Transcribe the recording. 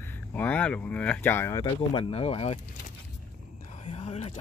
Quá rồi mọi người, trời ơi tới của mình nữa các bạn ơi. Trời ơi là trời.